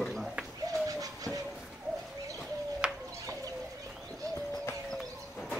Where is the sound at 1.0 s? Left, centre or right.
Right.